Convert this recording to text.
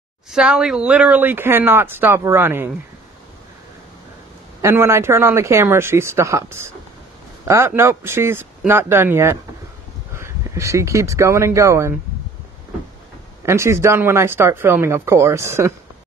Sally literally cannot stop running. And when I turn on the camera, she stops. Nope, she's not done yet. She keeps going and going. And she's done when I start filming, of course.